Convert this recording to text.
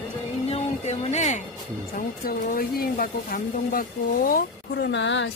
임영웅 때문에 전국적으로 힐링받고 감동받고 코로나.